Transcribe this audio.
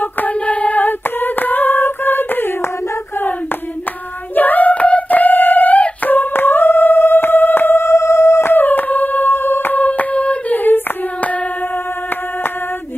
Ndayatega akadiho ndakabyina, nyamutera icumu disi we.